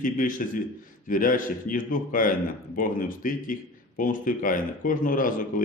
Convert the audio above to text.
Більше звірячих, ніж дух Каїна, Бог не мстить їх помстою Каїна. Кожного разу, коли